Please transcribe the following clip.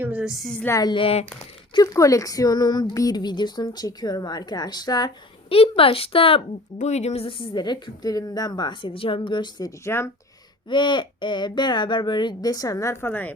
Videomuzda sizlerle küp koleksiyonun bir videosunu çekiyorum arkadaşlar. İlk başta bu videomuzda sizlere küplerimden bahsedeceğim, göstereceğim. Ve beraber böyle desenler falan.